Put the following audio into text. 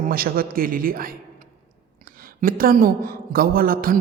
मशागत केलेली आहे. मित्रांनो, गव्हाला थंड.